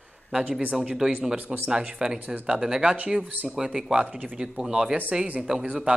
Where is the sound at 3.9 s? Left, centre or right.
Right.